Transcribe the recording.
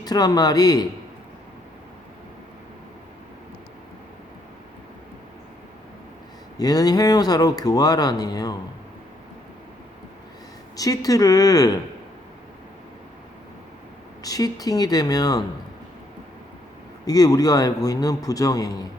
란 말이 얘는 형용사로 교활한이에요. Cheat를 cheating이 되면 이게 우리가 알고 있는 부정행위.